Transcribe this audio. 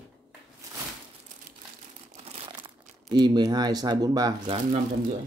Y12 size 43 giá 550.